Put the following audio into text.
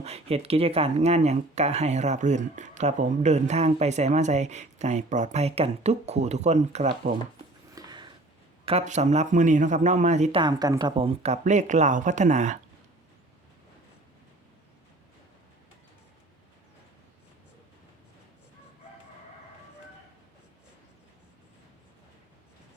เฮ็ดกิจการงานหยังกะให้ราบรื่นครับผม เดินทางไปไสมาไสก็ให้ปลอดภัยกันทุกคู่ทุกคนครับผม ครับ สำหรับมื้อนี้เนาะครับเนาะ มาติดตามกันครับผมกับเลขลาวพัฒนา